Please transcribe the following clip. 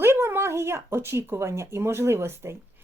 Магія очікування і можливостей.